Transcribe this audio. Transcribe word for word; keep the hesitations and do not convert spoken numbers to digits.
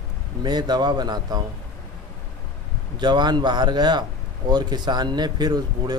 मैं दवा बनाता हूँ। जवान बाहर गया और किसान ने फिर उस बूढ़े।